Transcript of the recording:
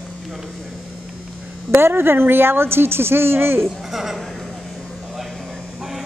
Better than reality TV.